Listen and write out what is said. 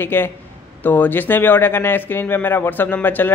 ठीक है। तो जिसने भी ऑर्डर करना है स्क्रीन पे मेरा व्हाट्सअप नंबर चल रहा है।